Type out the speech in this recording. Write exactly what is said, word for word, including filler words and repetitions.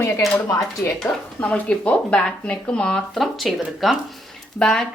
തുണിയൊക്കെ അങ്ങോട്ട് മാറ്റിയേക്ക്. നമ്മൾക്കിപ്പോൾ ബാക്ക് നെക്ക് മാത്രം ചെയ്തെടുക്കാം. ബാക്ക്.